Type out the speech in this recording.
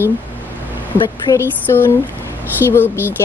But pretty soon he will be